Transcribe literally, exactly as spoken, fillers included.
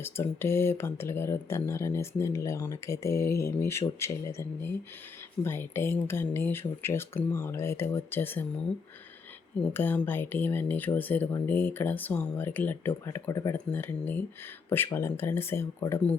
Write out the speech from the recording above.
చేస్తుంటే పంతులు గారు వద్దన్నారు అనేసి నేను లోనకైతే ఏమీ షూట్ చేయలేదండి. బయటే ఇంకా అన్నీ షూట్ చేసుకుని మామూలుగా అయితే వచ్చేసాము. ఇంకా బయట ఇవన్నీ చూసి ఇదిగోండి ఇక్కడ స్వామివారికి లడ్డు పాట కూడా పెడుతున్నారండి. పుష్పాలంకరణ సేవ కూడా.